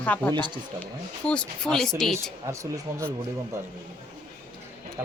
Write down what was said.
ফুল stitch কাপড়, হ্যাঁ। ফুল stitch. 48-50 body পর্যন্ত আসবে এগুলো।